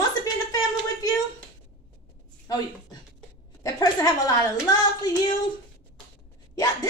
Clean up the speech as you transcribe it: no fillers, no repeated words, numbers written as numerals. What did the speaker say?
Wants to be in the family with you. Oh, that person have a lot of love for you. Yeah,